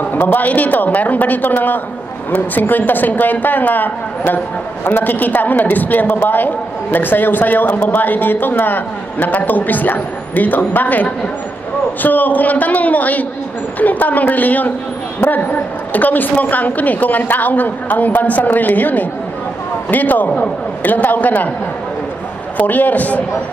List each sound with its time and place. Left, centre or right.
0.1 s a man's voice: left
20.2 s speech: left
20.8 s a man's voice: left
22.6 s a man's voice: left